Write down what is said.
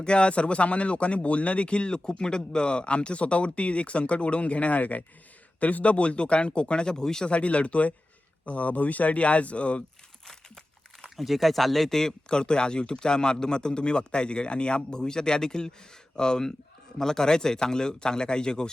सर्वसामान्य लोकांनी बोलणं देखील खूप मोठं आमच्या स्वतःवरती एक संकट ओढवून घेण्यासारखं आहे. तरीसुद्धा बोलतो, कारण कोकणाच्या भविष्यासाठी लढतोय. भविष्यासाठी आज जे काय चाललंय ते करतोय. आज यूट्यूबच्या माध्यमातून तुम्ही बघताय जे काही, आणि या भविष्यात या देखील मला करायचं आहे चांगलं, चांगल्या काही जे गोष्टी.